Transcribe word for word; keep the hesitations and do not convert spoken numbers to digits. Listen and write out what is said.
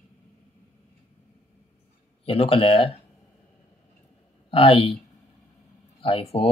Yellow color. I, I for.